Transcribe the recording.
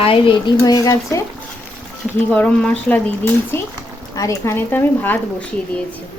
প্রায় রেডি হয়ে গেছে। ঘি গরম মশলা দিয়ে দিয়েছি, আর এখানে তো আমি ভাত বসিয়ে দিয়েছি।